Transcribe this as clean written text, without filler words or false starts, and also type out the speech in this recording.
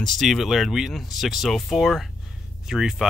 And Steve at Laird Wheaton, 604-350.